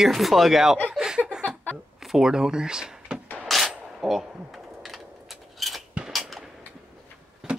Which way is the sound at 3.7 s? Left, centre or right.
Centre.